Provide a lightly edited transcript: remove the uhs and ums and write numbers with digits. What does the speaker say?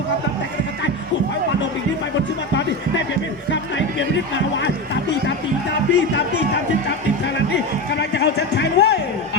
ครับตั้งแต่กระจายผู้ไฟมาโดนดิ่งนี้ไปบนชื่อมาตอนนี้ได้เปลี่ยนเป็นครับไหนเปลี่ยนเป็นนาวาตามตีตามตีตามตีตามตีตามชิดตามติดขนาดนี้กำลังจะเข้าเส้นชัยเว้ย